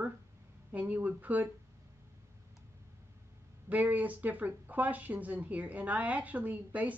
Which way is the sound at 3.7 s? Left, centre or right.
Right.